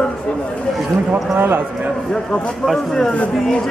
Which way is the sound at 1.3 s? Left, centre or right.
Right.